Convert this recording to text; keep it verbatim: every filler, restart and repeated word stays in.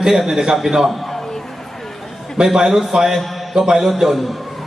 เทพเนี่ยนะครับพี่น้อง ไม่ไปรถไฟก็ไปรถยนต์